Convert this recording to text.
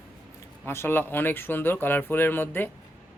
মাশাআল্লাহ অনেক সুন্দর কালারফুলের মধ্যে।